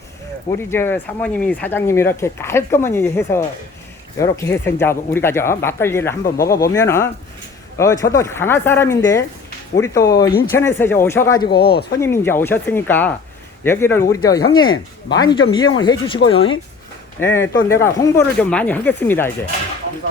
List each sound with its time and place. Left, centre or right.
0.7 s speech: centre
11.4 s speech: left
11.9 s speech: centre